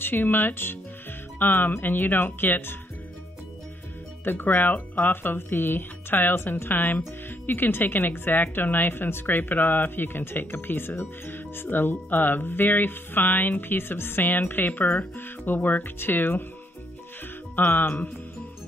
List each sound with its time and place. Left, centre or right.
0.0 s speech: left
4.2 s speech: left
17.6 s speech: left